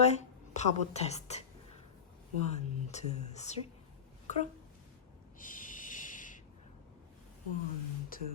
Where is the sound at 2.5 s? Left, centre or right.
Left.